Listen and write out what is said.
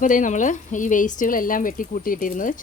അപ്പോൾ അതേ നമ്മൾ ഈ വേസ്റ്റുകളെല്ലാം വെട്ടിക്കൂട്ടിയിട്ടിരുന്നത്.